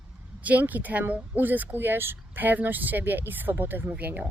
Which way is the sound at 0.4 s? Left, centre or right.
Right.